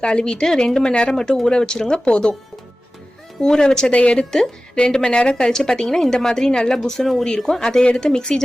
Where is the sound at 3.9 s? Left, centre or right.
Left.